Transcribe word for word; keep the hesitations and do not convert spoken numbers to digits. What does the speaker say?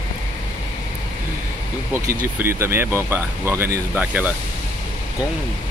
E um pouquinho de frio também é bom para o organismo dar aquela com.